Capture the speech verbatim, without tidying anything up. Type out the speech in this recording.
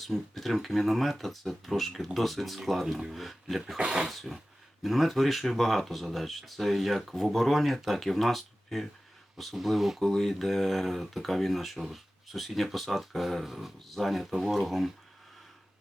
Підтримки міномета це трошки досить складно для піхотинців. Міномет вирішує багато задач. Це як в обороні, так і в наступі, особливо коли йде така війна, що сусідня посадка зайнята ворогом.